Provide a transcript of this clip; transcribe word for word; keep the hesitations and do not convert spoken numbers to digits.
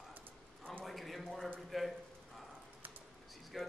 I'm liking him more every day because uh, he's got.